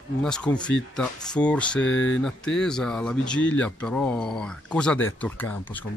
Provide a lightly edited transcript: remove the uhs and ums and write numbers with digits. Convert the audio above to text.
Una sconfitta forse in attesa alla vigilia, però cosa ha detto il campo secondo